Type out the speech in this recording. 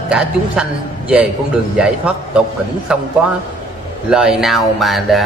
Cả chúng sanh về con đường giải thoát tột đỉnh, không có lời nào mà.